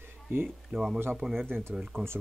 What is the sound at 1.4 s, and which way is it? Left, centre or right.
Speech, right.